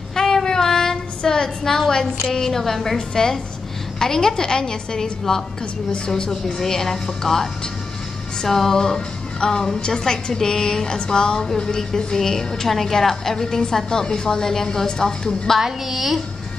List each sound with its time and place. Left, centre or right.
0.1 s child singing: centre
2.2 s a woman's voice: centre
4.0 s a woman's voice: centre
8.4 s music: centre
9.8 s a woman's voice: centre
15.6 s a woman's voice: centre